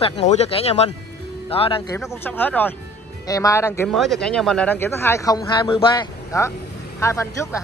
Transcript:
Phạt nguội cho cả nhà mình. Đó, đăng kiểm nó cũng sắp hết rồi. Ngày mai đăng kiểm mới cho cả nhà mình là đăng kiểm tới 2023. Đó, hai phanh trước là.